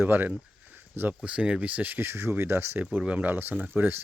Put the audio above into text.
পারেন। জব কোচিংয়ের বিশেষ কিছু সুবিধা আছে, পূর্বে আমরা আলোচনা করেছি।